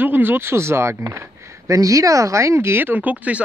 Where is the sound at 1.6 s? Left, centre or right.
Right.